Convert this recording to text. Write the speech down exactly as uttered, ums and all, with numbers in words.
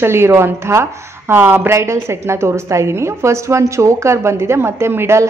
ಅಲ್ಲಿ ಇರುವಂತಹ ಬ್ರೈಡಲ್ ಸೆಟ್ನ ತೋರಿಸ್ತಾ ಇದ್ದೀನಿ. ಫಸ್ಟ್ ಒಂದು ಚೋಕರ್ ಬಂದಿದೆ, ಮತ್ತು ಮಿಡಲ್.